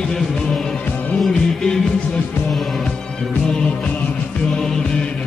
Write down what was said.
D'Europa, uniti in un sol coro, Europa, nazione.